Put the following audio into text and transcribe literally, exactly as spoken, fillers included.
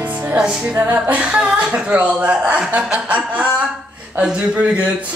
I screwed that up. After all that. I do pretty good.